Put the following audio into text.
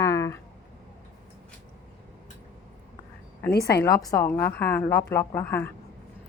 อันนี้ใส่รอบสองแล้วค่ะ รอบล็อกแล้วค่ะ